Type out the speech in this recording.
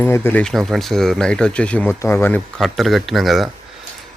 అయితే లేచినాం friends. Night వచ్చేసి మొత్తం అవన్నీ కట్టలు కట్టినాం కదా.